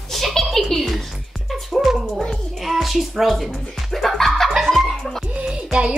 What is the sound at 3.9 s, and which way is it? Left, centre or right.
Music, centre.